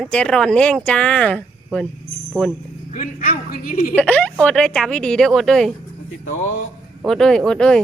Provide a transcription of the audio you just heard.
ใจร้อนแฮงจ้า พุ้น พุ้น ขึ้น เอ้า ขึ้นอีหลี โอ๊ตเอ้ย จับดีๆ เด้อ โอ๊ตเอ้ย มันสิตก โอ๊ตเอ้ย โอ๊ตเอ้ย